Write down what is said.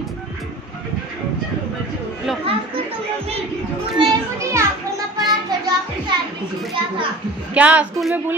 लो। क्या स्कूल में भूल?